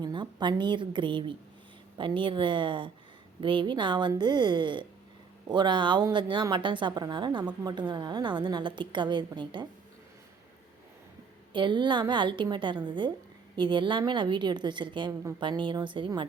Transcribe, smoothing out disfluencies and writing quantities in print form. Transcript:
பன்னீர் gravy. பன்னீர் gravy நான் வந்து ஒரு அவங்க தான் மட்டன் சாப்பிட்றனால, நமக்கு மட்டுங்கிறனால நான் வந்து நல்லா திக்காகவே இது பண்ணிக்கிட்டேன். எல்லாமே அல்டிமேட்டாக இருந்தது. இது எல்லாமே நான் வீடியோ எடுத்து வச்சுருக்கேன். பன்னீரும் சரி.